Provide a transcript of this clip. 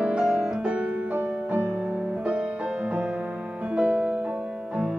(no speech)